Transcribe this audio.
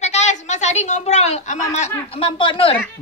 PKS, Mas Adi ngobrol sama Mpok Nur.